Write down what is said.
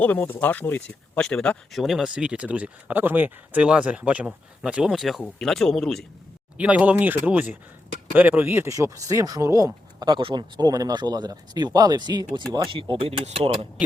Ловимо два шнуриці. Бачите ви, да, що вони у нас світяться, друзі. А також ми цей лазер бачимо на цьому цвяху і на цьому, друзі. І найголовніше, друзі, перепровірте, щоб з цим шнуром, а також вон з променем нашого лазера, співпали всі оці ваші обидві сторони.